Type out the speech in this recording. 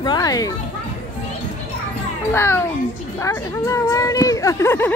Right. Hello. Hello, Ernie.